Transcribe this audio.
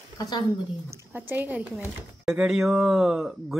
कच्चा ही करी मैंने। दगड़ियों।